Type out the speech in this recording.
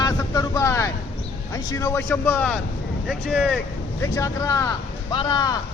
70 रुपये, 80, 90, 100, 101, 111, 12.